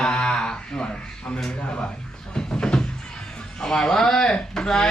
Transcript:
ไม่ไหว ทำอะไรไม่ได้ ไหว เอาใหม่เว้ยไม่เป็นไร